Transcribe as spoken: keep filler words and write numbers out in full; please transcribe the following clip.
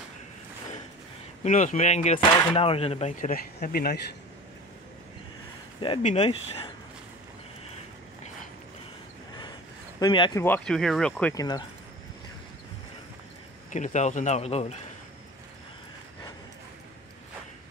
Who knows, maybe I can get a thousand dollars in the bank today. That'd be nice. That'd be nice. Believe me, I could walk through here real quick and uh, get a thousand dollar load.